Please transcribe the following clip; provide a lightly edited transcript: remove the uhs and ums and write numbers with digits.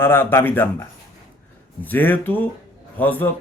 দাবিদার না। যেহেতু হযরত